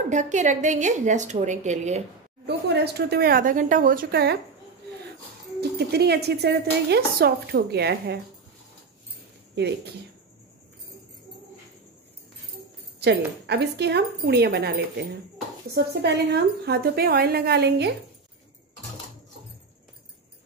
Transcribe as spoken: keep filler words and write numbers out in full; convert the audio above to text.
ढक के रख देंगे रेस्ट होने के लिए। डो को रेस्ट होते हुए आधा घंटा हो चुका है कि कितनी अच्छी तरह से ये सॉफ्ट हो गया है, ये देखिए। चलिए अब इसकी हम पूड़ियाँ बना लेते हैं। तो सबसे पहले हम हाथों पे ऑयल लगा लेंगे।